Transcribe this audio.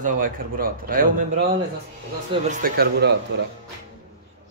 Za ovaj karburator. A evo membrane za sve vrste karburatora.